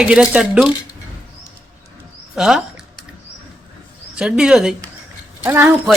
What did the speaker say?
ગીરે ચડ્ડુ, હા, ચડ્ડી જો થઈ. અને આ શું?